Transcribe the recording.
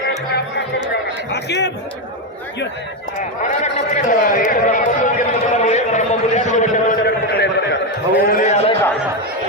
आकिब. भाऊ आलाय का?